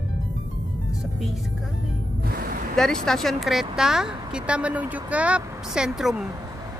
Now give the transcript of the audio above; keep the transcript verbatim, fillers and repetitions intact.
Sepi sekali. Dari stasiun kereta kita menuju ke Sentrum.